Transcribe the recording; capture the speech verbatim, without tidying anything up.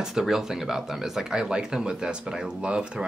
That's the real thing about them, is like I like them with this, but I love throwing